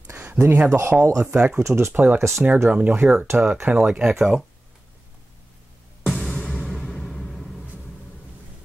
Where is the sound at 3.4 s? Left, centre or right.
Right.